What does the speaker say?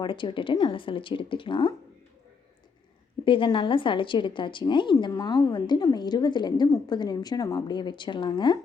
உடச்சி விட்டுட்டு நல்லா சலிச்சு எடுத்துக்கலாம். இப்போ இதை நல்லா சலிச்சு எடுத்தாச்சுங்க. இந்த மாவு வந்து நம்ம 20லேருந்து 30 நிமிஷம் நம்ம அப்படியே வச்சிடலாங்க.